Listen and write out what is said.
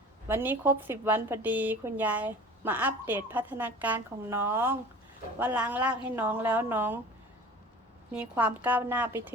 วันนี้ครบ 10 วันพอดี คุณยายมาอัปเดตพัฒนาการของน้อง ว่าล้างรากให้น้องแล้วน้อง มีความก้าวหน้าไปถึง